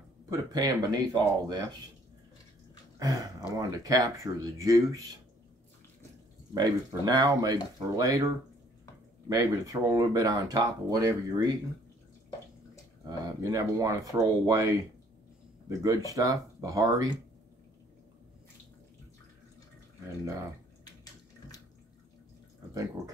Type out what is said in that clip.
Put a pan beneath all this. I wanted to capture the juice. Maybe for now, maybe for later. Maybe to throw a little bit on top of whatever you're eating. You never want to throw away the good stuff, the hearty. And I think we're